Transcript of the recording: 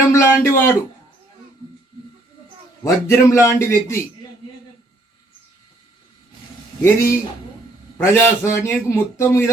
లాంటి వాడు, వజ్రం లాంటి వ్యక్తి. ఏది ప్రజాస్వామ్యానికి మొత్తం మీద.